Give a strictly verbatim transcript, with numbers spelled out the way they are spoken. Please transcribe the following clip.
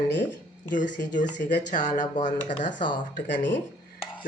Juicy జ్యూసీగా చాలా బాగుంది కదా, సాఫ్ట్గాని.